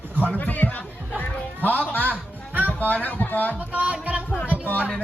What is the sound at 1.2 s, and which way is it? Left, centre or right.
Music, left.